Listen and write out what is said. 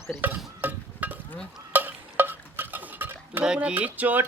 लगी चोट।